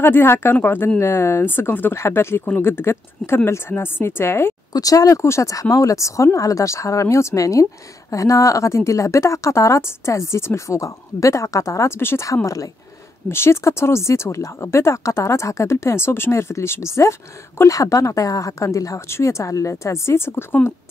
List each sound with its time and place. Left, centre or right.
0.0 s speech: left
4.7 s speech: left
5.2 s a woman's voice: left
12.4 s speech: left
13.3 s a woman's voice: left